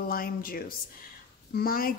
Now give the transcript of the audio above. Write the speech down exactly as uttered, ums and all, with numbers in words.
Lime juice. My